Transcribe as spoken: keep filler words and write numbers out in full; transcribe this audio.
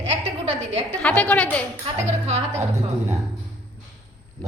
একটা গোটা দিদি, একটা হাতে করে দে। হাতে করে খাওয়া, হাতে করে খাওয়া। অর্ধেক দিবি না।